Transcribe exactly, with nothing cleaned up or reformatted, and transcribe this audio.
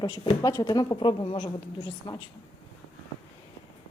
Гроші переплачувати. Ну, попробуємо, може, буде дуже смачно.